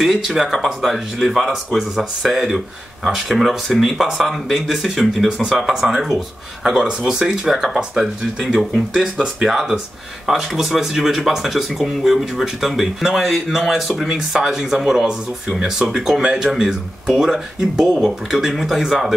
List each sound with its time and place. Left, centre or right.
0.0 s speech: centre